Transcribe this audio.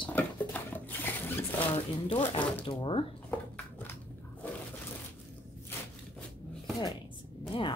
These are indoor, outdoor. Okay, so now.